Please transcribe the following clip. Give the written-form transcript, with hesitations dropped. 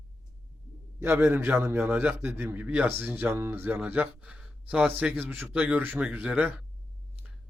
Ya benim canım yanacak dediğim gibi ya sizin canınız yanacak. Saat 8.30'da görüşmek üzere.